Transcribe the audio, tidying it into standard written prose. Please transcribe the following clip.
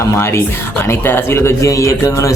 மாறி அனைத்து அரசியல் கட்சியும் இயக்கங்களும்.